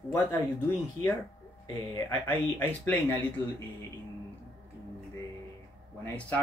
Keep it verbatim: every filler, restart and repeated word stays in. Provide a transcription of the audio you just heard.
What are you doing here? Uh, I, I, I explain a little in, in the when I start.